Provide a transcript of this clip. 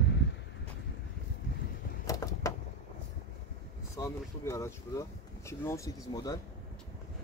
Sunrooflu bir araç bu da. 2018 model.